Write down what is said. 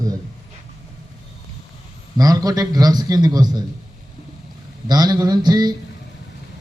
అది narcotic drugs కిందికి వస్తుంది. దాని గురించి.